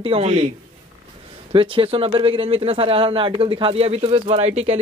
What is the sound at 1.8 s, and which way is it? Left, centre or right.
A man's voice, right.